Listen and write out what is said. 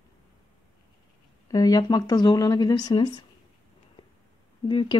Yapmakta zorlanabilirsiniz. Büyük.